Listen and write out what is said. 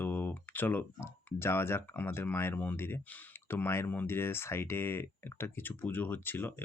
তো চলো যাওয়া যাক আমাদের মায়ের মন্দিরে। তো মায়ের মন্দিরের সাইডে একটা কিছু পুজো হচ্ছিল।